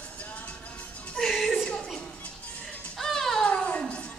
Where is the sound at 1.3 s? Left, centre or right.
Centre.